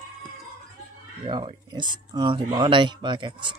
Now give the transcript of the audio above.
Rồi SO thì bỏ ở đây, ba card.